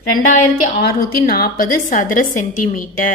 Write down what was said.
2640 சதுர சென்டிமீட்டர்.